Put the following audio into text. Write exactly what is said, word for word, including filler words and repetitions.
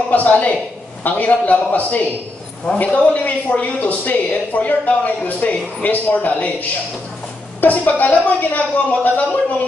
Magpasali. Ang hirap lang mapastay. And the only way for you to stay and for your downline to stay is more knowledge. Kasi pag alam mo yung ginagawa mo at alam mo yung